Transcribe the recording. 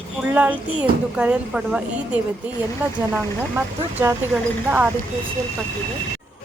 ಉಳ್ಳಾಲ್ತಿ ಎಂದು ಕರೆಯಲ್ಪಡುವ ಈ ದೇವತೆ ಎಲ್ಲ ಜನಾಂಗ ಮತ್ತು ಜಾತಿಗಳಿಂದ ಆರಾಧಿಸಲ್ಪಟ್ಟಿದೆ.